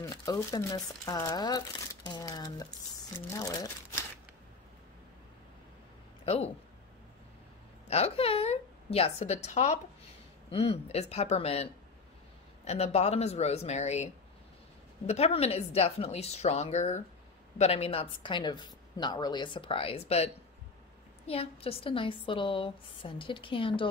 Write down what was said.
Open this up and smell it. Oh, okay. Yeah, so the top is peppermint and the bottom is rosemary. The peppermint is definitely stronger, but I mean, that's kind of not really a surprise, but yeah, just a nice little scented candle.